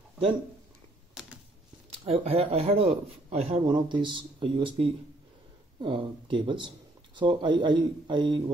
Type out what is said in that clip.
Then I had one of these USB cables. So I